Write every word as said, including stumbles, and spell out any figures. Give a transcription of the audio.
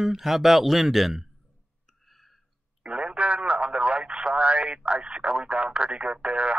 How about Linden? Linden on the right side, I see, we done pretty good there.